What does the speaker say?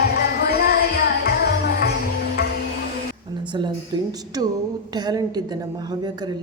ಒಂದೊಂದು ಸಲ ಅಂತೂ ಇಷ್ಟು ಟ್ಯಾಲೆಂಟ್ ಇದೆ ನಮ್ಮ ಹವ್ಯಕರಲ್ಲಿ.